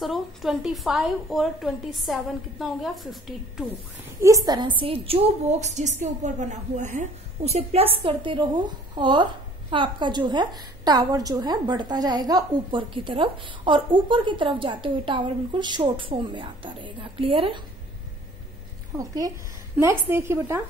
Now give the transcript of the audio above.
करो, 25 और 27 कितना हो गया, 52। इस तरह से जो बॉक्स जिसके ऊपर बना हुआ है उसे प्लस करते रहो और आपका जो है टावर जो है बढ़ता जाएगा ऊपर की तरफ, और ऊपर की तरफ जाते हुए टावर बिल्कुल शॉर्ट फॉर्म में आता रहेगा। क्लियर है? ओके, नेक्स्ट देखिए बेटा।